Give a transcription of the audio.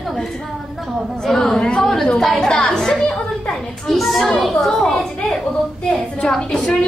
のが一番あれなのかな。タオル使いたい。一緒に踊りたいね。一緒にステージで踊って、それを見て。じゃあ一緒に。